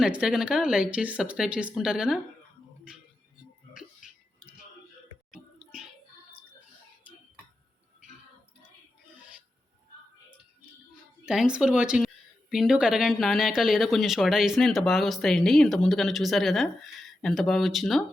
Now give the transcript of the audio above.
నచ్చితే కనుక లైక్ చేసి సబ్స్క్రైబ్ చేసుకుంటారు కదా. Thanks for watching. పిండి ఒక అరగంట నానాక లేదా కొంచెం సోడా వేసినా ఇంత బాగా వస్తాయండి. ఇంత ముందు కన్నా చూసారు కదా ఎంత బాగా వచ్చిందో.